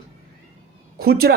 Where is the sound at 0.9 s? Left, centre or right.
Right.